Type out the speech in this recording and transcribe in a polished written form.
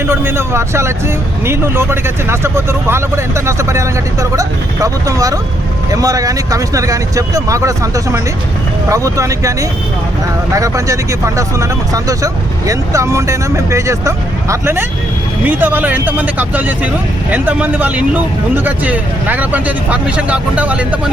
Road మీద వర్షాలు వచ్చి నీళ్లు లోపలికి వచ్చి నష్టపోతారు. వాళ్ళు కూడా ఎంత నష్టపరిహారం కట్టిస్తారో కూడా ప్రభుత్వం వారు ఎంఆర్ఓ కానీ కమిషనర్ కానీ చెప్తే మాకు కూడా సంతోషం అండి. ప్రభుత్వానికి కానీ నగర పంచాయతీకి ఫండ్ వస్తుందంటే మాకు సంతోషం. ఎంత అమౌంట్ అయినా మేము పే చేస్తాం. అట్లనే మిగతా వాళ్ళు ఎంతమంది కబ్జాలు చేసారు, ఎంతమంది వాళ్ళ ఇండ్లు ముందుకొచ్చి నగర పంచాయతీ పర్మిషన్ కాకుండా వాళ్ళు ఎంతమంది.